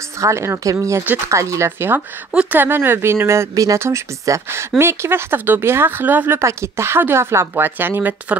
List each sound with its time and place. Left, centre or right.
0.2 s speech: right
2.0 s speech: centre
2.6 s speech: right
3.5 s speech: right
3.8 s speech: right